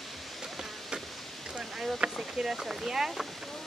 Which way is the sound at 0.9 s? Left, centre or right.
Right.